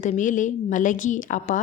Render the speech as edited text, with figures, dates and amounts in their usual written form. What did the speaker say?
ಮೇಲೆ ಮಲಗಿ.